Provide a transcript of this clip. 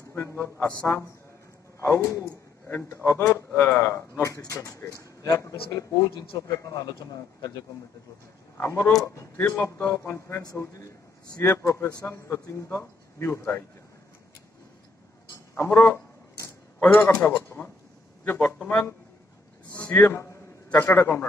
Bengal, Assam ଆଉ and other North Eastern state. ଏହା basically କୋଉ ଜିନିଷ ଉପରେ ଆପଣ ଆଲୋଚନା କାର୍ଯ୍ୟକ୍ରମ ଏଟା ଯୋଉ ହେଉଛି? ଆମର theme of the conference ହେଉଛି "CA Profession Touching the New Horizon"। ଆମର କହିବା କଥା ବର୍ତ୍ତମାନ ଯେ ବର୍ତ୍ତମାନ CA, chartered accountant.